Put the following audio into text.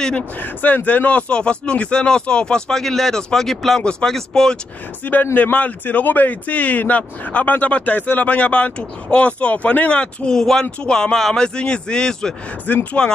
Senzeni osofa, silungiseni osofa, sifake ileather, sifake iplango, sifake isponge, sibe nemali thina, kube yithina abantu abadayisela abanye abantu osofa. Ningathukwa, nithukwa ezinye izizwe zinithuka.